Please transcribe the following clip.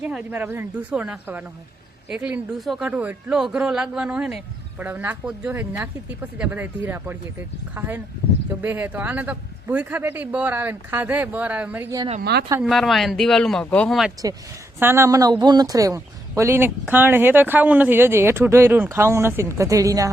ક્યાં હજી મારા બધાને ડૂસો નાખવાનો હોય, એકલીને ડૂસો કાઢવો એટલો અઘરો લાગવાનો હોય ને, પણ હવે નાખવો જ જોઈએ. નાખી તી પછી જ આ બધા ધીરા પડીએ કે ખાહે ને જો બેહે તો. આને તો ભૂખા બેટી બોર આવે ને ખાધે બોર આવે, મરી ગયા માથા જ મારવા એને દિવાલુમાં ગોહવા જ છે. સાના મને ઊભું નથી રહેવું. ઓલીને ખાંડ હે તો ખાવું નથી, જોજે હેઠું ઢોર્યું ને ખાવું નથી ને ગધેડીના.